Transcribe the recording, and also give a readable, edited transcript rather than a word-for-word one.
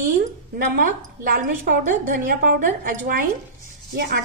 हींग, नमक, लाल मिर्च पाउडर, धनिया पाउडर, अजवाइन, ये।